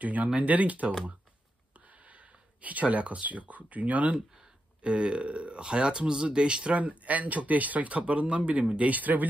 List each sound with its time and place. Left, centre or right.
0.0 s speech: right
2.0 s speech: right
4.8 s speech: right
6.8 s speech: right